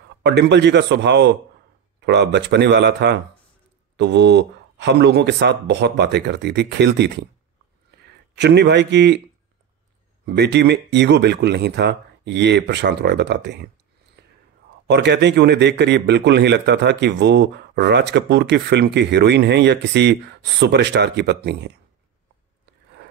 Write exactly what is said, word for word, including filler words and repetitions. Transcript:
और डिम्पल जी का स्वभाव थोड़ा बचपने वाला था, तो वो हम लोगों के साथ बहुत बातें करती थी, खेलती थी। चुन्नी भाई की बेटी में ईगो बिल्कुल नहीं था, ये प्रशांत रॉय बताते हैं। और कहते हैं कि उन्हें देखकर ये बिल्कुल नहीं लगता था कि वो राज कपूर की फिल्म की हीरोइन हैं या किसी सुपरस्टार की पत्नी हैं।